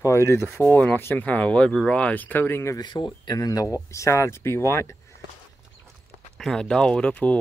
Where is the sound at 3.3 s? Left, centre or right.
Left.